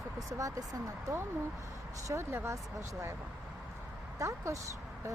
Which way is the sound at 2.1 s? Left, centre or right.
Right.